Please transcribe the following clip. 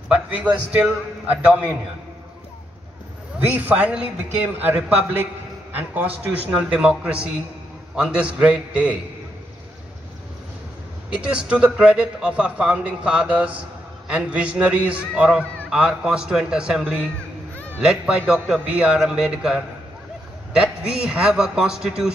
But we were still a dominion. We finally became a republic and constitutional democracy on this great day. It is to the credit of our founding fathers and visionaries of our Constituent Assembly, led by Dr. B.R. Ambedkar, that we have a constitution.